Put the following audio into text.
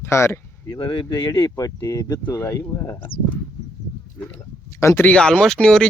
ಹಾಂ ರೀ. ಇದರ ಎಡಿ ಪಟ್ಟಿ ಬಿತ್ತುದ ಇವ. ಅಂತ್ರಿ ಈಗ ಆಲ್ಮೋಸ್ಟ್ ನೀವು ರೀ.